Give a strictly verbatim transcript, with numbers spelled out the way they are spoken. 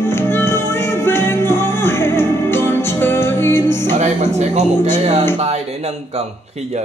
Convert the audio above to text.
Lối về ngõ hẹp còn chờ in. Ở đây mình sẽ có một cái tay để nâng cần khi giờ.